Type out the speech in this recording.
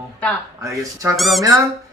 딱. 알겠습니다. 자, 그러면.